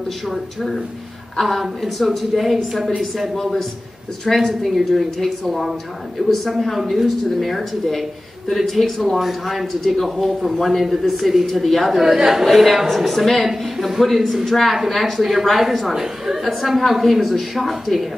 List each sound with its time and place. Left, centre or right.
0.3 s a man's voice: centre
3.0 s a man's voice: centre
6.2 s a woman's voice: centre
6.5 s a woman's voice: centre
10.0 s a woman's voice: centre
10.6 s a man's voice: centre
12.4 s a man's voice: centre
15.9 s a woman's voice: centre
16.4 s a man's voice: centre